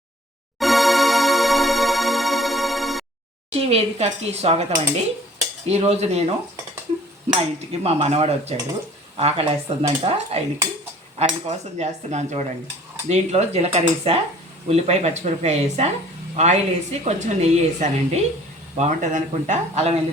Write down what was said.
వేదికకి స్వాగతం అండి. ఈరోజు నేను మా ఇంటికి మా మనవాడు వచ్చాడు. ఆకలేస్తుందంట ఆయనకి, ఆయన కోసం చేస్తున్నాను చూడండి. దీంట్లో జీలకర్ర వేసా, ఉల్లిపాయ పచ్చిమిరపకాయ వేసా, ఆయిల్ వేసి కొంచెం నెయ్యి వేసానండి. బాగుంటుంది అనుకుంటా. అల్లం వెల్లుల్లి.